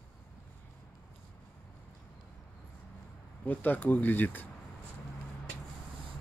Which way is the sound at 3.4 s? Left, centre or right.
Left.